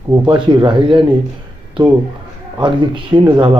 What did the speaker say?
उपाशी राहिल्याने तो अगदी क्षीण झाला.